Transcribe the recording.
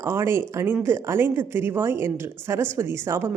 ஆடை அணிந்து அலைந்து திரிவாய் என்று சரஸ்வதி சாபம்.